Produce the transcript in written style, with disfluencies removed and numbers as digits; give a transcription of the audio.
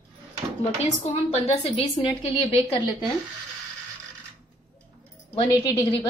Muffins को हम 15 से 20 मिनट के लिए बेक कर लेते हैं 180 डिग्री पर।